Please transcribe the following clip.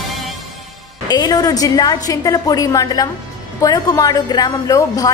ఏలూరు జిల్లా చింతలపూడి మండలం పొనుకుమాడు గ్రామంలో